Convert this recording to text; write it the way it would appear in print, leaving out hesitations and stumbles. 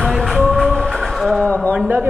भाई को होंडा के।